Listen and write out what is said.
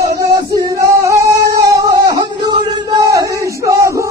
راسنا والحمد لله.